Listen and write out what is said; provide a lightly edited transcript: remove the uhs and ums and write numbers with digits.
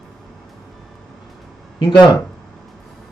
그러니까.